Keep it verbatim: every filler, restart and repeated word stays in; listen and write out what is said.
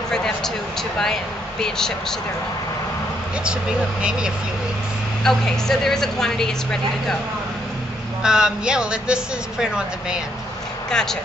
For them to, to buy it and be it shipped to their home? It should be maybe a few weeks. Okay, so there is a quantity, it's ready to go. Um, yeah, well, this is print on demand. Gotcha.